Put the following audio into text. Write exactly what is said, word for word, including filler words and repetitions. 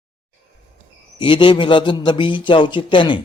Eid ए Miladun नबीच्या औचित्याने.